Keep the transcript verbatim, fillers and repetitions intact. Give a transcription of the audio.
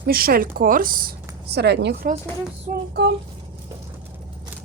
Мішель Корс, середніх розмірів сумка.